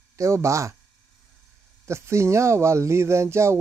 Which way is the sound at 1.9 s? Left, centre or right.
Right.